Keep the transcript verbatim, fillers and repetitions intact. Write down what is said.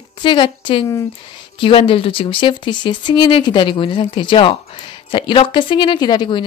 같은 기관들도 지금 씨에프티씨의 승인을 기다리고 있는 상태죠. 자, 이렇게 승인을 기다리고 있는